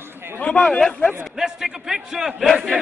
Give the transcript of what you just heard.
Come on, let's take a picture. Let's take.